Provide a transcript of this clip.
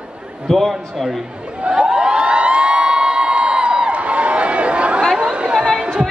Dua Ansari. I hope you all are enjoying.